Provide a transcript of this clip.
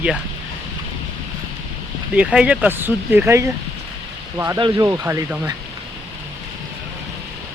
ગયા. દેખાય છે? કશું જ દેખાય છે? વાદળ જુઓ ખાલી તમે.